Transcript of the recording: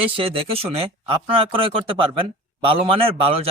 এসে দেখে শুনে আপনারা ক্রয় করতে পারবেন ভালো মানের ভালো।